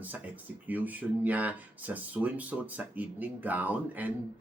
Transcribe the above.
Sa execution niya, sa swimsuit, sa evening gown, and